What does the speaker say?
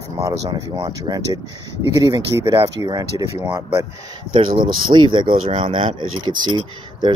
From AutoZone if you want to rent it. You could even keep it after you rent it if you want, but there's a little sleeve that goes around that. As you can see,